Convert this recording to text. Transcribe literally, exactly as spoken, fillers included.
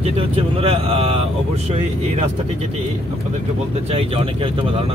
যেটা হচ্ছে বন্ধুরা, অবশ্যই এই রাস্তাটি যেটি আপনাদেরকে বলতে চাই যে অনেকে হয়তো বা ধারণা।